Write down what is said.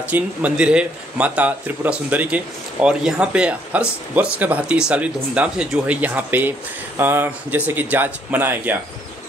प्राचीन मंदिर है माता त्रिपुरा सुंदरी के। और यहाँ पे हर वर्ष के भांति इस साल भी धूमधाम से जो है यहाँ पे जैसे कि जांच मनाया गया।